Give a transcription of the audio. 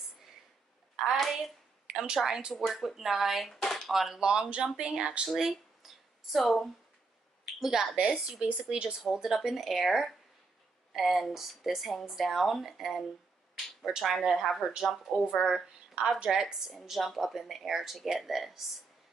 I am trying to work with Nai on long jumping, actually. So we got this. You basically just hold it up in the air and this hangs down, and we're trying to have her jump over objects and jump up in the air to get this.